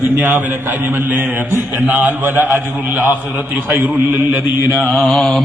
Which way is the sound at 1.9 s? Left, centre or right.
Right.